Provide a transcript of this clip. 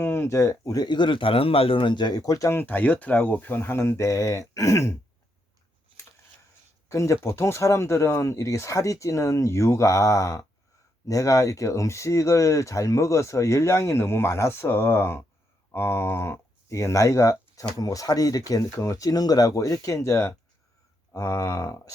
이제 우리 이거를 다른 말로는 이제 골장 다이어트라고 표현하는데, 그 이제 보통 사람들은 이렇게 살이 찌는 이유가 내가 이렇게 음식을 잘 먹어서 열량이 너무 많아서 이게 나이가 참 뭐 살이 이렇게 찌는 거라고 이렇게 이제.